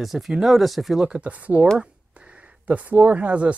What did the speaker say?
If you notice, if you look at the floor, the floor has a